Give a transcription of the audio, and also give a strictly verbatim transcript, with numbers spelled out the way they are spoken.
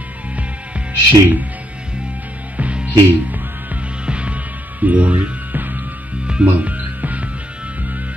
She, he, warrior, monk.